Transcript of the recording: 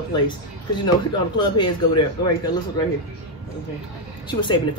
Place. Because you know, all the club heads go there. Go right there. Listen right here. Okay. She was saving it.